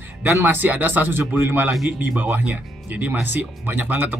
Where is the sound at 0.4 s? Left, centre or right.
Right.